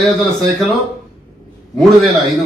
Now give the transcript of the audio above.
ప్రయోజన శాఖలో 3,500.